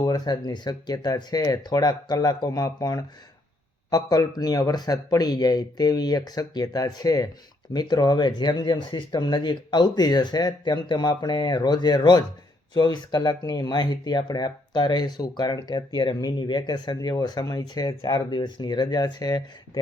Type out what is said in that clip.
વરસાદની શક્યતા છે. થોડાક કલાકોમાં પણ અકલ્પનીય વરસાદ પડી જાય તેવી એક શક્યતા છે. મિત્રો, હવે જેમ જેમ સિસ્ટમ નજીક આવતી જશે તેમ તેમ આપણે રોજે રોજ 24 કલાકની માહિતી આપણે આપતા રહીશું, કારણ કે અત્યારે મિની વેકેશન જેવો સમય છે, 4 દિવસની રજા છે.